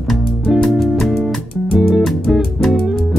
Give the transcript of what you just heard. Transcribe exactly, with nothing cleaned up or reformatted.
(no speech)